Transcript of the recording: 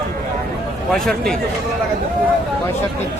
65, 65।